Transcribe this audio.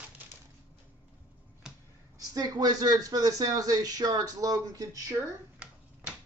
Stick Wizards for the San Jose Sharks, Logan Couture.